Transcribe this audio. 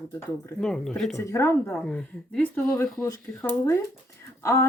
Буде добре. Ну, 30 грам, да. Мгм. 2 столових ложки халви. А